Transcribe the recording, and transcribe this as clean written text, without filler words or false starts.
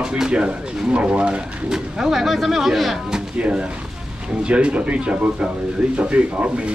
几只啦，钱无我啦。来500块，啥物黄鱼？两只啦，两只你绝对食无够的，你绝对会共我骂。